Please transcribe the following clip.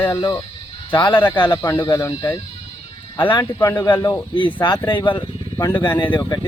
చాలా రకాల పండుగలు ఉంటాయి. అలాంటి పండుగల్లో ఈ సాత్రైవల్ పండుగ అనేది ఒకటి.